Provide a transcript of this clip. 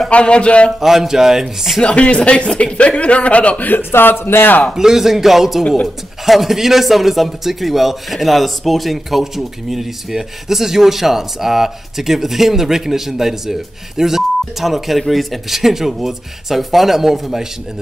I'm Roger. I'm James. And I'm hosting 3 Minute Runoff starts now. Blues and Golds Awards. If you know someone who's done particularly well in either sporting, cultural, or community sphere, this is your chance to give them the recognition they deserve. There is a ton of categories and potential awards, so find out more information in the